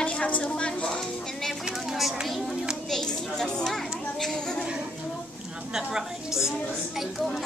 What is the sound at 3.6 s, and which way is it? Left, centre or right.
Children playing, centre.